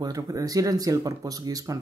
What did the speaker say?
Residential பர்பஸ்க்கு use பண்ணுறாங்க.